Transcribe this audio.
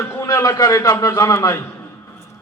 কোন এলাকার এটা আপনার জানা নাই।